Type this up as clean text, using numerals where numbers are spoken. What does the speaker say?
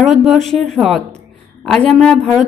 ভারতবর্ষের হ্রদ। আজ আমরা ভারত।